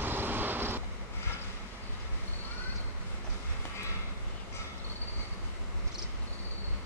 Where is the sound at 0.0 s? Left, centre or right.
Right.